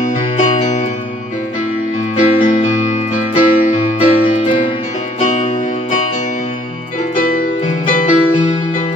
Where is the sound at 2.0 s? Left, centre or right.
Left.